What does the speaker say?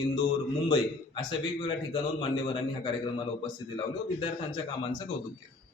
इंदोर, मुंबई अशा वेगवेगळ्या ठिकाणाहून मान्यवरांनी ह्या कार्यक्रमाला उपस्थिती लावली व विद्यार्थ्यांच्या कामांचं कौतुक केलं.